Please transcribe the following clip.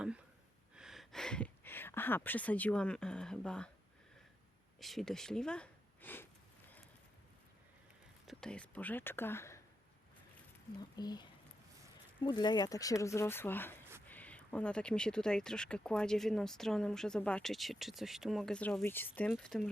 Aha, przesadziłam chyba świdośliwę. Tutaj jest porzeczka. No i budleja tak się rozrosła. Ona tak mi się tutaj troszkę kładzie w jedną stronę. Muszę zobaczyć, czy coś tu mogę zrobić z tym w tym.